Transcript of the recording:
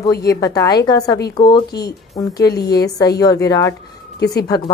वो ये बताएगा सभी को कि उनके लिए सई और विराट किसी भगवान।